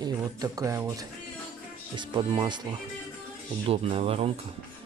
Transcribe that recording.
И вот такая вот из-под масла удобная воронка.